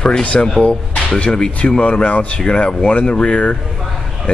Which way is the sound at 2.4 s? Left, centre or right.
Left.